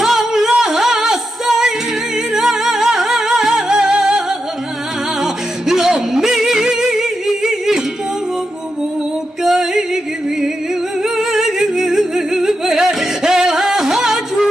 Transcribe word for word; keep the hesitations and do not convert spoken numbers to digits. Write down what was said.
La acera, lo mismo que el.